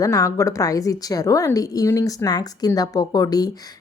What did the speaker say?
నాకు కూడా ప్రైజ్ ఇచ్చారు. And evening snacks కింద పకోడీ,